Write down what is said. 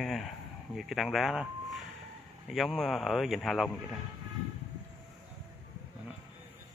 Như cái tảng đá đó, giống ở Vịnh Hạ Long vậy đó.